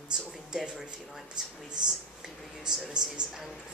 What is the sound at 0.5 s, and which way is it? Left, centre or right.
Speech, centre.